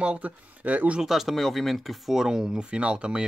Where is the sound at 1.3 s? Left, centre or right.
Centre.